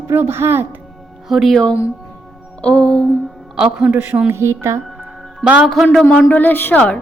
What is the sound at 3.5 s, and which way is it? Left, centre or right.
Speech, centre.